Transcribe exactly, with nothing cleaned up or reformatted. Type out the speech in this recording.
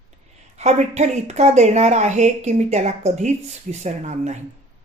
हा विठ्ठल इतका देणारा आहे की मी त्याला कधीच विसरणार नाही.